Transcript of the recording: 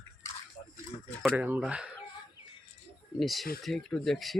পরে আমরা নিচে থেকে একটু দেখছি।